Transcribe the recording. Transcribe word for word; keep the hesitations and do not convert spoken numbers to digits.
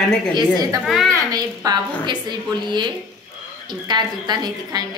केसरी तो बोलते हैं नहीं, बाबू केसरी बोलिए। इनका जूता नहीं दिखाएंगे।